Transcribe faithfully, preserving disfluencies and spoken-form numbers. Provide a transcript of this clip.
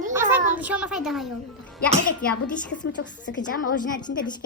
Ama sanki bunun dışı olmasaydı daha iyi olurdu. Ya evet ya, bu diş kısmı çok sıkıcı ama orijinal içinde diş.